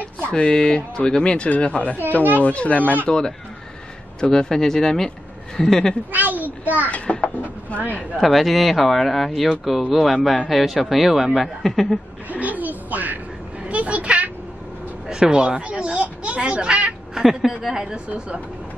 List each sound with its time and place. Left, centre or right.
0.2 s speech: centre
3.1 s speech: centre
6.1 s a sound: right
6.9 s a child's voice: left
8.2 s speech: centre
12.3 s a sound: right
15.0 s speech: centre
17.1 s a woman's voice: centre